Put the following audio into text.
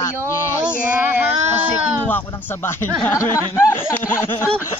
Yes. Yes. Kasi kinuha ko lang sa bahay namin.